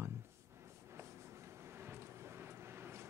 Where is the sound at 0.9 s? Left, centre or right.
Right.